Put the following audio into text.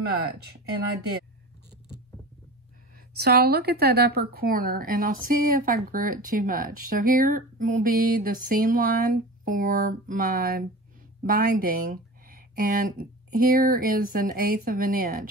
Much, and I did. So I'll look at that upper corner and I'll see if I grew it too much. So here will be the seam line for my binding, and here is an eighth of an inch.